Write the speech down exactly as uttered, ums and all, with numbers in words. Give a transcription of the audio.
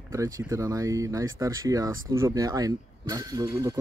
Tretí teda naj, najstarší a služobne aj na, do, do